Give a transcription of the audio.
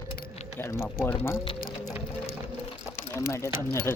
અત્યારમાં પોરમાં એ માટે તમને.